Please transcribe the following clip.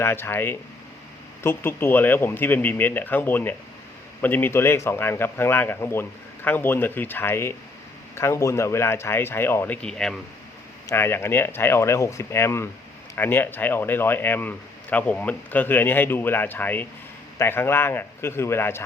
ลาใช้ ทุกทุกตัวเลยครับผมที่เป็น BMS เนี่ยข้างบนเนี่ย มันจะมีตัวเลข 2 อันครับข้างล่างกับข้างบน ข้างบนเนี่ยคือใช้ ข้างบนอ่ะเวลาใช้ใช้ออกได้กี่แอมป์ อย่างอันเนี้ยใช้ออกได้ 60 แอมป์อันเนี้ยใช้ออกได้100แอมป์ครับผมมันก็คืออันนี้ให้ดูเวลาใช้ แต่ข้างล่างอ่ะก็คือเวลาชา